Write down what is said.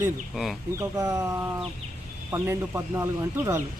ఇంకొక 12, 14 అంటూ రాళ్ళు.